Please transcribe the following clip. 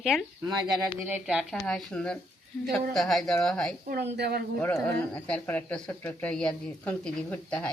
কেন? ময়দাটা দিলে একটু আঠা হয়, সুন্দর শক্ত হয়, দড় হয়। ওরং দেওয়ার তারপর একটা ছোট্ট একটা ইয়া দিয়ে খুন্তি দিয়ে ঘুরতে হয়।